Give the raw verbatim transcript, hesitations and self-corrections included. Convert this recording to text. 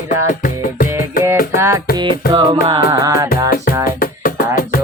রাতে জেগে থাকি তোমার আশায়। আজ।